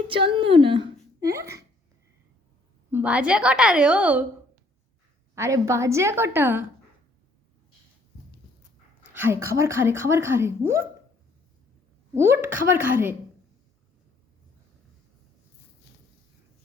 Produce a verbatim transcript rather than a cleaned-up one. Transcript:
চন্দনা, হ্যাঁ, বাজে কটা রে ও, আরে বাজে কটা। হায়, খাবার খা রে, খাবার খা রে, উঠ উঠ, খাবার খা রে।